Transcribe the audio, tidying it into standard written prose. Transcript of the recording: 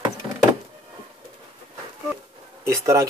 इस तरह।